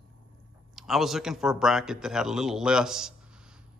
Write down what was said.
I was looking for a bracket that had a little less